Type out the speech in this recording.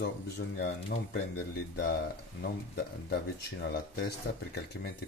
Bisogna non prenderli da vicino alla testa, perché altrimenti.